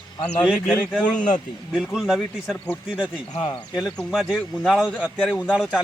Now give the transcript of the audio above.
આ નવી એ ખરેખર બિલકુલ નથી. બિલકુલ નવી ટીસર ફૂટતી નથી. હા. એટલે ટૂંકમાં જે ઉનાળો, અત્યારે ઉનાળો ચાલી.